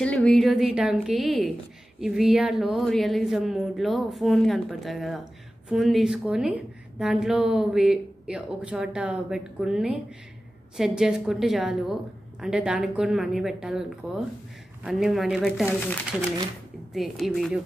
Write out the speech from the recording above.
Actually video తీయటానికి ఈ విఆర్లో realism మోడ్లో ఫోన్ కనపడుతుంది కదా, ఫోన్ తీసుకొని దాంట్లో ఒక చోట పెట్టుకుని సెట్ చేసుకుంటే చాలు. అంటే దానికి కూడా మనీ పెట్టాలనుకో, అన్నీ మనీ పెట్టాల్సి వచ్చింది ఇది ఈ వీడియో.